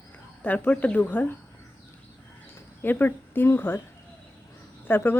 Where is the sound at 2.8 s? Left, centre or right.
Left.